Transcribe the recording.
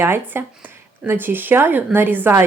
Яйця начищаю, нарізаю.